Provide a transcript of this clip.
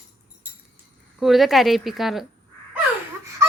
കൂടുതൽ കരയിപ്പിക്കാറ്?